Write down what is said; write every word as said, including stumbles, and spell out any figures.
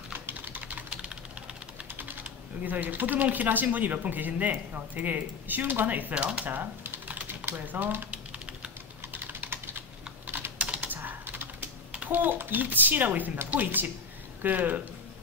여기서 이제 CodeMonkey를 하신 분이 몇 분 계신데 어, 되게 쉬운 거 하나 있어요. 자, 그래서 자, for each라고 있습니다. for each. 그.